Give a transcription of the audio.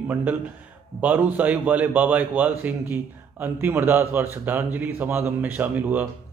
मंडल बारू साहिब वाले बाबा इकबाल सिंह की अंतिम अरदास और श्रद्धांजलि समागम में शामिल हुआ।